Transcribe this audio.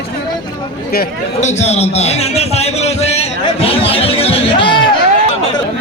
వచ్చినారంతా. అందరూ సాయిబులు వస్తే.